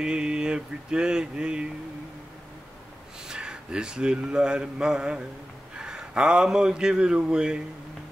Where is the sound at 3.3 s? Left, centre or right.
Centre.